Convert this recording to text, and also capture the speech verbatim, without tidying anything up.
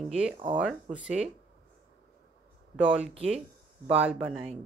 और उसे डॉल के बाल बनाएंगे।